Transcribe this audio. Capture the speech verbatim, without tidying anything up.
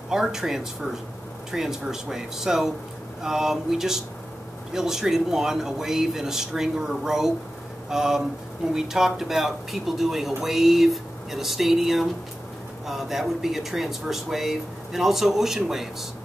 Are transverse, transverse waves. So um, we just illustrated one, a wave in a string or a rope. Um, when we talked about people doing a wave in a stadium, uh, that would be a transverse wave, and also ocean waves.